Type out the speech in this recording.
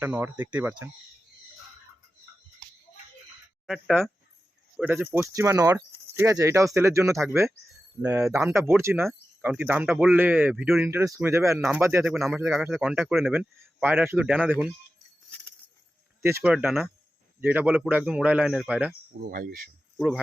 একটা নর দেখতেই পাচ্ছেন। একটা এটা হচ্ছে পশ্চিমা নর, ঠিক আছে? এটাও সেলের জন্য থাকবে। দামটা বলছি না, কারণ কি দামটা বললে ভিডিওর ইন্টারেস্ট কমে যাবে। আর নাম্বার দেওয়া থাকবে, নাম্বার সাথে কাকার সাথে কন্ট্যাক্ট করে নেবেন। পায়রা শুধু ডানা দেখুন, তেজ করার ডানা, যেটা বলে পুরো একদম ওড়াই লাইনের পায়রা, পুরো ভাইব্রেশন। পুরো।